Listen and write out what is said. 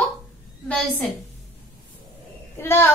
Well cell. ఇక్కడ.